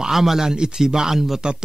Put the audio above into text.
Amalan ittiba'an wa.